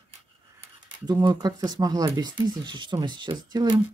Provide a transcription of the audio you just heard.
Думаю, как-то смогла объяснить. Значит, что мы сейчас сделаем?